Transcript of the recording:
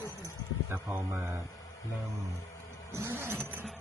แต่พอมาเริ่ม